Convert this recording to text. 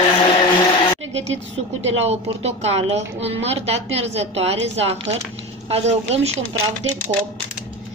Pregătit sucul de la o portocală, un măr dat prin răzătoare, zahăr, adăugăm și un praf de copt.